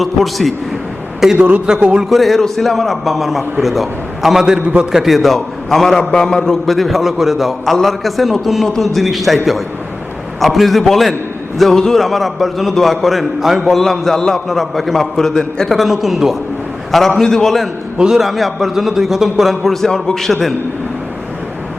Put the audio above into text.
পড়ছি, এই দরুদটা কবুল করে এর ওসিলা আমার আব্বা আমার মাফ করে দাও, আমাদের বিপদ কাটিয়ে দাও, আমার আব্বা আমার রোগ ব্যাধি ভালো করে দাও। আল্লাহর কাছে নতুন নতুন জিনিস চাইতে হয়। আপনি যদি বলেন যে হুজুর আমার আব্বার জন্য দোয়া করেন, আমি বললাম যে আল্লাহ আপনার আব্বাকে মাফ করে দেন, এটা একটা নতুন দোয়া। আর আপনি যদি বলেন হুজুর আমি আব্বার জন্য 2 খতম কোরআন পড়েছি, আমার বকশে দেন,